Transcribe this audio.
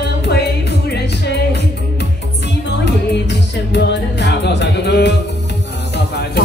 会不认谁，寂寞也只剩我的啊，多謝哥哥，啊，多謝。